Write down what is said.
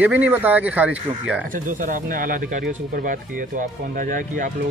ये भी नहीं बताया कि खारिज क्यों किया है। अच्छा, जो सर आपने आला अधिकारियों से ऊपर बात की है तो आपको अंदाजा है कि आप लोग।